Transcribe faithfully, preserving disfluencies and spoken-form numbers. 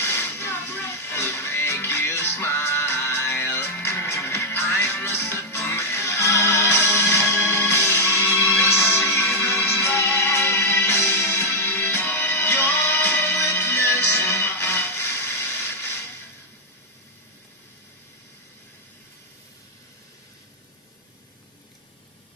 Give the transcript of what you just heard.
To make you smile. I am the Superman. The seaman's log, your witness.